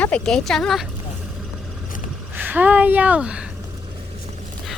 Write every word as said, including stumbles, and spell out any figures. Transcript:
Phải kể trắng là hai nhau.